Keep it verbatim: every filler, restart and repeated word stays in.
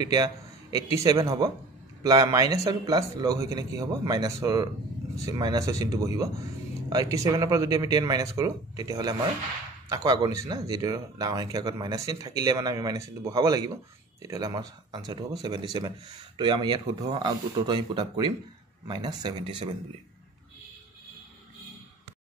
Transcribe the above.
তেতিয়া eighty seven হ'ব। প্লা minus আৰু প্লাছ লগ হৈ কিনে কি হ'ব? মাইনাছৰ মাইনাছৰ চিনটো বহিব। এইট্টি ছেভেনৰ পৰা যদি আমি টেন মাইনাছ কৰোঁ, তেতিয়াহ'লে আমাৰ আকৌ আগৰ নিচিনা, যিদৰে ডাঙৰ সংখ্যাৰ আগত মাইনাছ চিন থাকিলে মানে আমি মাইনাছ চিনটো বহাব লাগিব, তেতিয়াহ'লে আমাৰ আনচাৰটো হ'ব ছেভেণ্টি ছেভেন। তো আমি ইয়াত শুদ্ধ উত্তৰটো আমি পুট আপ কৰিম minus seventy seven বুলি।